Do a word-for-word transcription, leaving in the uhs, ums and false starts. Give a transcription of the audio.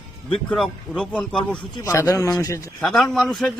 বৃক্ষরোপণ কর্মসূচি পালন করছি। সাধারণ মানুষের সাধারণ মানুষের।